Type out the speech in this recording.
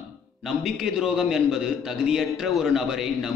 நம்பிக்கை துரோகம் என்பது தகுதியற்ற ஒரு நபரை